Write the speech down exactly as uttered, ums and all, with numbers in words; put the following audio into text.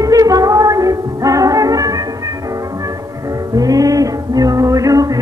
Сливается песню.